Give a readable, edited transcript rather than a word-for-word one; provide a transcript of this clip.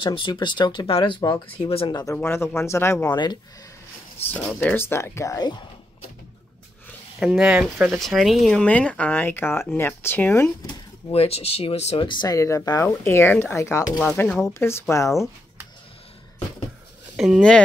I'm super stoked about as well because he was another one of the ones that I wanted. So there's that guy. And then for the tiny human, I got Neptune, which she was so excited about. And I got Love and Hope as well. And then